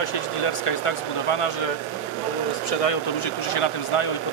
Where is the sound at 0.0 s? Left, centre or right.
Left.